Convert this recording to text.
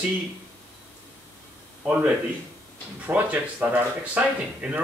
See already projects that are exciting in their